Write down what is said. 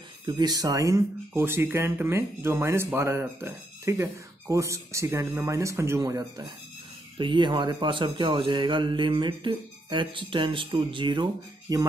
क्योंकि sign cosecant में जो माइनस बाहर आ जाता है, ठीक है, कोसिकेंट में माइनस कंज्यूम हो जाता है। तो ये हमारे पास अब क्या हो जाएगा, limit h tends to 0, ये।